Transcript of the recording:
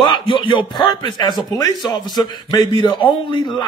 Your purpose as a police officer may be the only light.